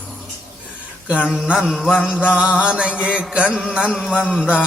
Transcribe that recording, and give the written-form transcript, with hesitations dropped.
கண்ணன் வந்தானையே கண்ணன் வந்தான்.